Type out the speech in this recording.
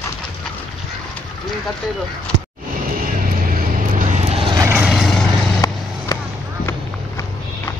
Ini katte itu.